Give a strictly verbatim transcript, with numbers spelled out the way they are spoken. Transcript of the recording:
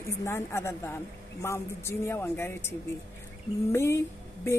Is none other than Mom Virginia Wangari T V. Me being